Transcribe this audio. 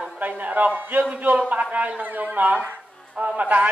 ប្តីអ្នករកយើងយល់បាត់ហើយណាញោមណាម្ដាយ។